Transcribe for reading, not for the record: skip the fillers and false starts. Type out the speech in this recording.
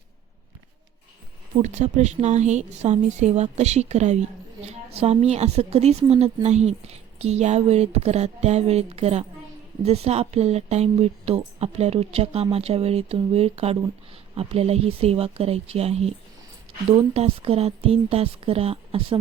पुढचा प्रश्न आहे, स्वामी सेवा कशी करावी? स्वामी असं कधीच म्हणत नाहीत की या वेळेत करा, त्या वेळेत करा. जसा आपल्याला टाईम भेटतो, आपल्या रोजच्या कामाच्या वेळेतून वेळ काढून आपल्याला ही सेवा करायची आहे. 2 तास करा, 3 तास करा असं.